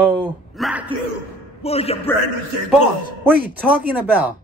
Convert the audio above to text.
Matthew, where's your brand new St. Boss, what are you talking about?